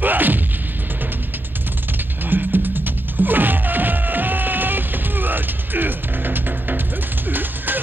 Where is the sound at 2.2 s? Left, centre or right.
Right.